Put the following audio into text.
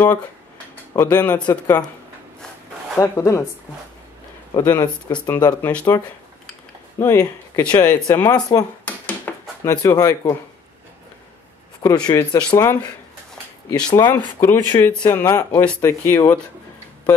Шток, 11. Так, 11. 11 стандартний шток. Ну і качається масло. На цю гайку вкручується шланг. І шланг вкручується на ось такі от.